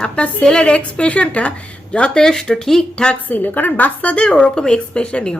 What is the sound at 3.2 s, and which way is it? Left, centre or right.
Speech, left.